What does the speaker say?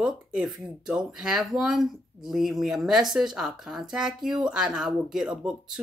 If you don't have one, leave me a message. I'll contact you and I will get a book to